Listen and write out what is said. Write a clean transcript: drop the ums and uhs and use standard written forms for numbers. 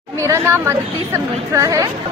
मेरा नाम अदिति समनोत्रा है।